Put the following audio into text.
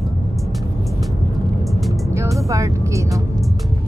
ಯಾವುದು ಪಾರ್ಟ್ ಕೇನು.